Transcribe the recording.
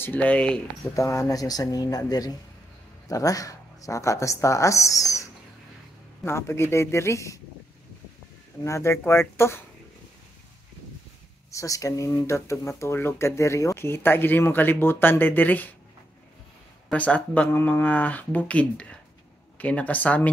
Sila butangan na siyang sanina diri. Tara, saka tas taas. Nakapagiday diri. Another kwarto. Sus, kanindot ug matulog ka diri oh. Kita gid imong kalibutan day diri. Sa atbang ang mga bukid. Kay nakasamin.